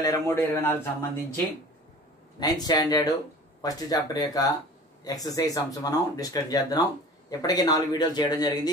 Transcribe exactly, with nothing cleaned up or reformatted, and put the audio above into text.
ఇరవై మూడు ఇరవై నాలుగు సంబంధించి ninth standard first chapter యొక్క ఎక్సర్సైజ్ అంశం మనం డిస్కస్ చేద్దాం. ఇప్పటికీ నాలుగు వీడియోలు చేయడం జరిగింది.